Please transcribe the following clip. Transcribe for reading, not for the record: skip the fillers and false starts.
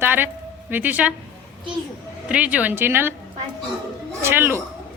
તારે વિદિશા? ત્રીજું. અને જીનલ? છેલ્લું.